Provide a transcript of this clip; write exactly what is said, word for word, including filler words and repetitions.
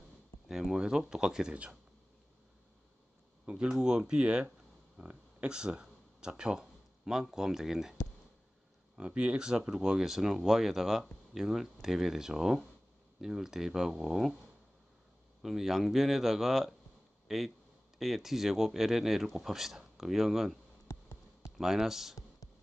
네모해도 똑같게 되죠. 그럼 결국은 B의 어, X 좌표만 구하면 되겠네. 어, B의 X 좌표를 구하기 위해서는 Y에다가 영을 대입해야 되죠. 영을 대입하고 그러면 양변에다가 A, A의 T제곱 ln A를 곱합시다. 그럼 영은 마이너스.